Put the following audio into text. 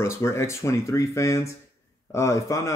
Us, we're X-23 fans. If I'm not